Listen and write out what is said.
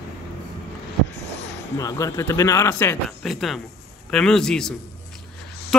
Vamos lá, agora aperta bem na hora certa. Apertamos. Pelo menos isso.